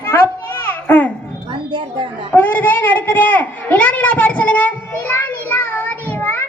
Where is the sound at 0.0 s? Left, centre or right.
Left.